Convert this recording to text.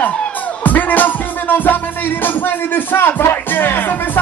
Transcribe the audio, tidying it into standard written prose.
Minute I'm scheming on dominating the planet to shine right now.